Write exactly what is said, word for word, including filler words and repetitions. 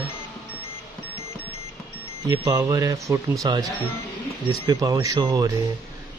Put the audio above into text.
ये पावर है foot massage की, जिस पे पाँव शो हो रहे हैं।